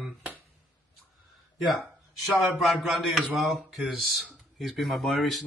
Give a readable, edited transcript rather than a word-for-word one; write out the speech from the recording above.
Yeah, shout out Brad Grundy as well, because he's been my boy recently.